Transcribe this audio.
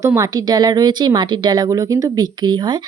তো মাটির ডেলা রয়েছে, এই মাটির ডেলাগুলো কিন্তু বিক্রি হয়।